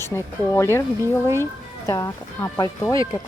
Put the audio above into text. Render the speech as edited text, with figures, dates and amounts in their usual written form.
Колір білий. Так, а пальто, яке.